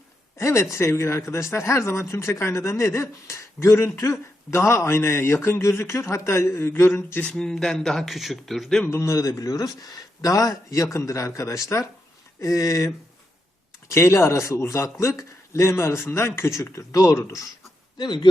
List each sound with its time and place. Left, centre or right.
0.3 s speech: left
7.3 s speech: centre
8.9 s speech: left
17.9 s speech: left